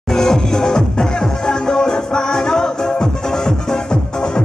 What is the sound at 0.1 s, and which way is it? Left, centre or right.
Music, centre.